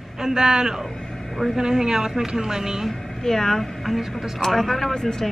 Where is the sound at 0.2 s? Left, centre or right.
Right.